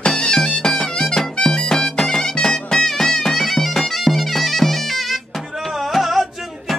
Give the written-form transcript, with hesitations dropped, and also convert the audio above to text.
Bir ağacın.